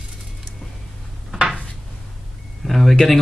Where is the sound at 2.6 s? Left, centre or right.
Centre.